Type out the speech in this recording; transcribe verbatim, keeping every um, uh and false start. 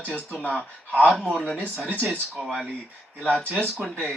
చేస్తున్న హార్మోన్లని సరి చేసుకోవాలి. ఇలా చేసుకుంటే.